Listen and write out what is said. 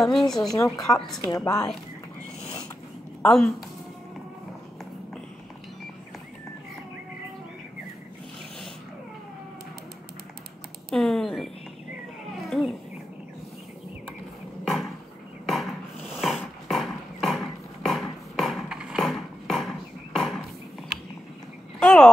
That means there's no cops nearby. Oh.